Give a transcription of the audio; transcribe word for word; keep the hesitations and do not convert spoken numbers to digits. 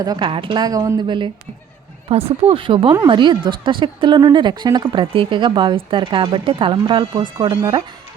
అదొక ఆటలాగా ఉంది భలే. పసుపు శుభం మరియు దుష్ట శక్తుల నుండి రక్షణకు ప్రతీకగా భావిస్తారు కాబట్టి తలంబ్రాలు పోసుకోవడం ద్వారా.